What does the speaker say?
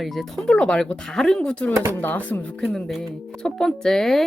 이제 텀블러 말고 다른 굿즈로 좀 나왔으면 좋겠는데. 첫 번째.